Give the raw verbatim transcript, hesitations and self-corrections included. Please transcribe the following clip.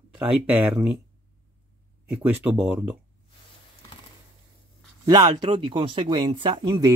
tra i perni e questo bordo. L'altro di conseguenza invece